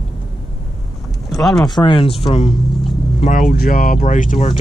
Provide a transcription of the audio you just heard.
A lot of my friends from my old job where I used to work